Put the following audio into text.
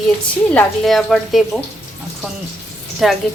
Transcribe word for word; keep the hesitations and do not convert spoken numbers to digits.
দিয়েছি, লাগলে আবার দেব। এখন এটা আগে।